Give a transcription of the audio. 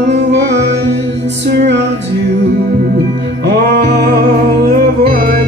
Of what surrounds you, all of what.